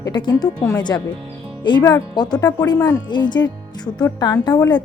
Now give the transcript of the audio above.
এটা কিন্তু কমে যাবে। এইবার কতটা পরিমাণ এই যে সুতোর টানটা হলে।